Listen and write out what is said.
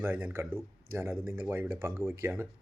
ഞാൻ കണ്ടു. ഞാനത് നിങ്ങളുമായി ഇവിടെ പങ്കുവയ്ക്കുകയാണ്.